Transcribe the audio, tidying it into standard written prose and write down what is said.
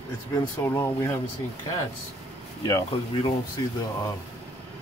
It's been so long we haven't seen cats. Yeah. Because we don't see the.